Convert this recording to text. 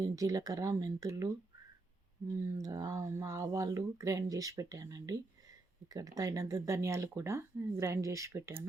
జీలకర్ర, మెంతులు, ఆవాలు గ్రైండ్ చేసి పెట్టానండి. ఇక్కడ తగినంత ధనియాలు కూడా గ్రైండ్ చేసి పెట్టాను.